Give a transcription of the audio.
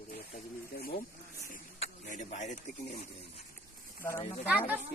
একটা জিনিস দেয় বোম। এটা বাইরের থেকে কিনে আনতে হয়।